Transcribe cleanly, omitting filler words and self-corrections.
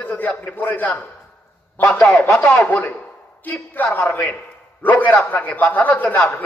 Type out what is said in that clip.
যদি আপনি পড়ে যান, বাঁচাও বাঁচাও বলে চিৎকার মারবেন, লোকের আপনাকে বাঁচানোর জন্য আসবে।